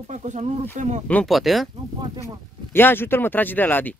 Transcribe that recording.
Ăsta nu rupe, mă. Nu poate, a? Nu poate, mă. Ia ajută-l, mă, trage de la Adi.